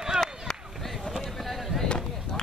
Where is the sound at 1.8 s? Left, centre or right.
Left.